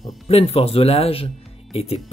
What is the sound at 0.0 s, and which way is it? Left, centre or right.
Speech, left.